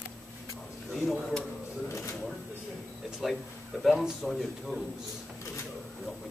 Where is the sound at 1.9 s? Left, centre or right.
Left.